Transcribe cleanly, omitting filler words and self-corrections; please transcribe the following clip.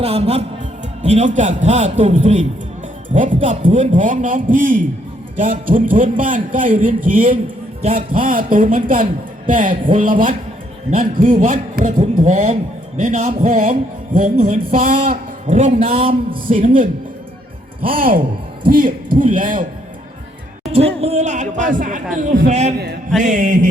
รามครับพี่น้องจากท่าตูมสุรินทร์พบกับเพื่อนพ้องน้องพี่ จากชุมชนบ้านใกล้เรือนเคียง จากท่าตูมเหมือนกัน แต่คนละวัด นั่นคือวัดประทุมทอง ในนามของหงเหินฟ้า ร่องน้ำสีน้ำเงิน เข้าเทียบทุ่นแล้ว ชุดมือหลานประสานมือแฟนเฮ้